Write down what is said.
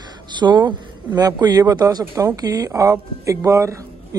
सो मैं आपको ये बता सकता हूँ कि आप एक बार।